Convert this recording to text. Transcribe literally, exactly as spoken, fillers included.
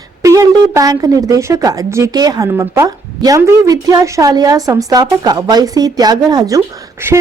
PLD bank ನಿರ್ದೇಶಕ GK Hanumappa, MV ವಿದ್ಯಾಶಾಲೆಯ ಸಂಸ್ಥಾಪಕ YC Thyagaraju.